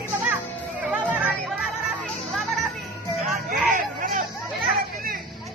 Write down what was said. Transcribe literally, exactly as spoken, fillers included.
Baba! Baba, Rafi! Baba, Rafi! Baba, Rafi!